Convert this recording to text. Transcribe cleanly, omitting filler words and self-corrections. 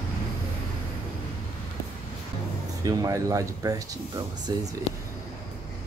Filmar ele lá de pertinho pra vocês verem.